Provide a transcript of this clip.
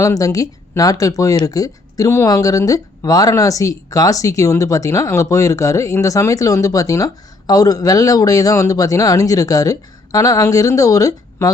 தங்கி நாட்கள் போயிருக்கு. திரும்பவும் அங்கேருந்து வாரணாசி காசிக்கு வந்து பார்த்திங்கன்னா அங்கே போயிருக்காரு. இந்த சமயத்தில் வந்து பார்த்திங்கன்னா அவர் வெள்ளை உடையை தான் வந்து பார்த்திங்கன்னா அணிஞ்சிருக்காரு. ஆனால் அங்கே இருந்த ஒரு